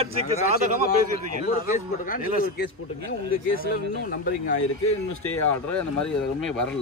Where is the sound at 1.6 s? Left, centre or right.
Left.